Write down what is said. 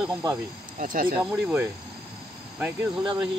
গম পাবি। আচ্ছা, সি কামুৰিবই। মাইকী চলে। সি।